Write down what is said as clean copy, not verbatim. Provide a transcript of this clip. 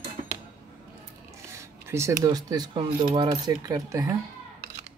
फिर से दोस्तों इसको हम दोबारा चेक करते हैं।